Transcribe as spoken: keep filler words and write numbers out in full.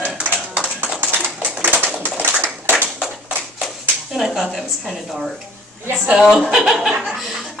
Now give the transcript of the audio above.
And I thought that was kind of dark. So.